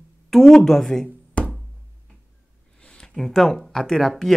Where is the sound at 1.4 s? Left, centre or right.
Centre.